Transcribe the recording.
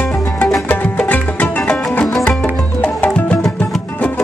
(no speech)